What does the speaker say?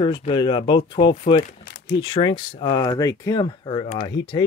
But both 12-foot heat shrinks. They come, or heat tape.